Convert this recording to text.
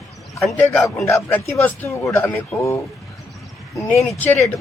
అంతేకాకుండా ప్రతి వస్తువు కూడా మీకు నేను ఇచ్చే రేటు.